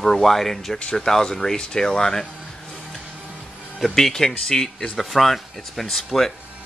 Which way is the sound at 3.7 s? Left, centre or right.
Centre.